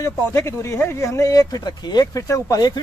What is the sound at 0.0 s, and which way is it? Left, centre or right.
Speech, left.